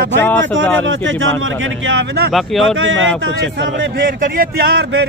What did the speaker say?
50,000 इनकी डिमांड कर रहे हैं। बाकी और भी मैं आपको चेक करवाता हूँ। भेड़ करिए तैयार भेड़।